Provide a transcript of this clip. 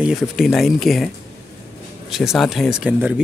ये 59 के हैं, 6-7 हैं इसके अंदर भी।